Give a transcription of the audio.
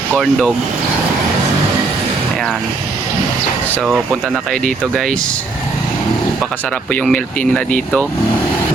Corn dog. Ayan. So punta na kayo dito, guys. Pakasarap po yung milk tea nila dito.